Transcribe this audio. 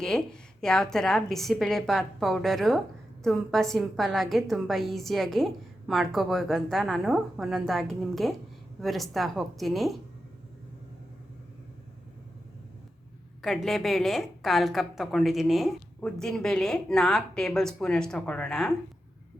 ಯಾವ ಥರ ಬಿಸಿಬೇಳೆಬಾತ್ ಪೌಡರು ತುಂಬ ಸಿಂಪಲ್ಲಾಗಿ ತುಂಬ ಈಸಿಯಾಗಿ ಮಾಡ್ಕೋಬೋದಂತ ನಾನು ಒಂದೊಂದಾಗಿ ನಿಮಗೆ ವಿವರಿಸ್ತಾ ಹೋಗ್ತೀನಿ. ಕಡಲೆಬೇಳೆ 1/4 ಕಪ್ ತೊಗೊಂಡಿದ್ದೀನಿ. ಉದ್ದಿನಬೇಳೆ 4 ಟೇಬಲ್ ಸ್ಪೂನಷ್ಟು ತೊಗೊಳ್ಳೋಣ.